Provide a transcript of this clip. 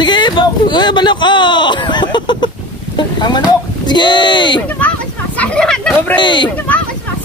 Sige, balok oh. Ang manok. Sige. Pre.